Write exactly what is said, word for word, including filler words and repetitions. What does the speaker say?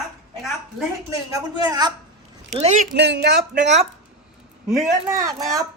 นะครับ เลขหนึ่งครับเพื่อนๆครับ เลขหนึ่งครับนะครับ เนื้อนาคนะครับ